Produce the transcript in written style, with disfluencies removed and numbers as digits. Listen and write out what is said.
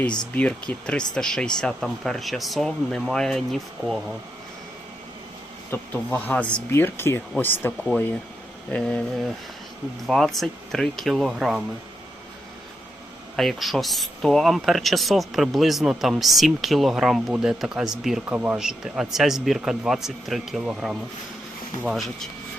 Збірки 360 ампер часов немає ні в кого. Тобто вага збірки ось такої 23 кілограми. А якщо 100 ампер часов, приблизно там 7 кг буде така збірка важити. А ця збірка 23 кг важить.